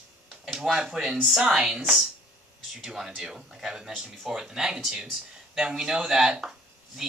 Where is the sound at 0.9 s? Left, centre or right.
Centre.